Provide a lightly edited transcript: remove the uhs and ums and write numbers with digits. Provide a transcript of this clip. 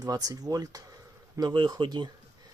20 вольт на виході.